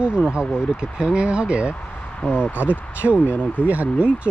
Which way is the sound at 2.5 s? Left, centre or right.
Right.